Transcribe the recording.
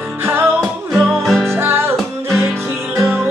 How long time de kilo.